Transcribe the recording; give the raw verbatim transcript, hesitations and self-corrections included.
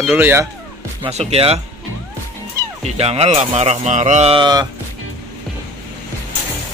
Dulu ya. Masuk ya. Ih, janganlah marah-marah.